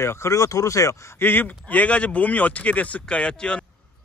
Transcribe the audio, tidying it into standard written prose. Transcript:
그리고 도르세요. 얘가 이제 몸이 어떻게 됐을까요? 뛰어.